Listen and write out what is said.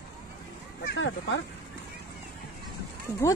अच्छा है तो पार्क। बहुत।